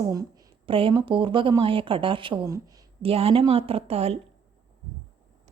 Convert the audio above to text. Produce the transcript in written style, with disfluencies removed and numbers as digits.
പ്രേമപൂർവകമായ കടാക്ഷവും ധ്യാനമാത്രത്താൽ.